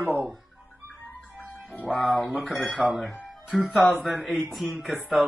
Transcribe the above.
Wow, look at the color. 2018 Castel